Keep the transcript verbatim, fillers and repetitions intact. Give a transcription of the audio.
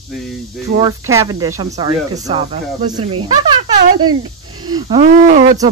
The, the Dwarf Cavendish. I'm sorry, Yeah, the dwarf cassava. Listen to me. Cavendish. Oh, it's a